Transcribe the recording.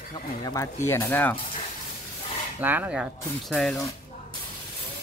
Gốc này ra ba chia nè, thấy không? Lá nó ra thum xê luôn.